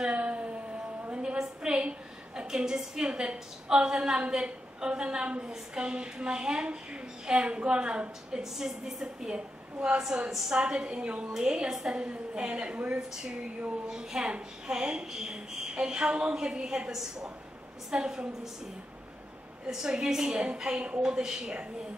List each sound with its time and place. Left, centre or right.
0.0 s a sound: right
1.4 s a woman's voice: centre
8.4 s a woman's voice: centre
13.1 s a woman's voice: centre
19.7 s a woman's voice: centre